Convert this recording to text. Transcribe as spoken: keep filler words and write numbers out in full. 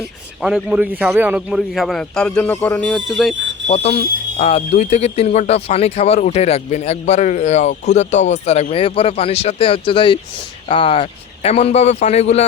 অনেক মুরগি খাবে, অনেক মুরগি খাবে না। তার জন্য করণীয় হচ্ছে যে প্রথম দুই থেকে তিন ঘন্টা পানি খাবার উঠে রাখবেন, একবার ক্ষুধার্ত অবস্থা রাখবেন। এরপরে পানির সাথে হচ্ছে যাই এমনভাবে পানিগুলো।